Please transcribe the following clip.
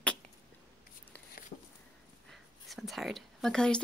This one's hard. What color is